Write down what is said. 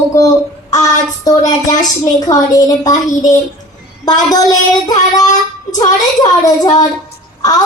ওগো আজ তোরা যাসনে ঘরের বাহিরে, বাদলের ধারা ঝরে ঝড় ঝড়।